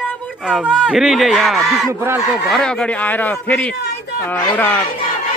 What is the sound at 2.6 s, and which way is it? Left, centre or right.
Speech, centre.